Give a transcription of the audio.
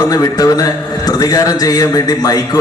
വിട്ടവന് പ്രതികാരം ചെയ്യാൻ വേണ്ടി മൈക്ക്.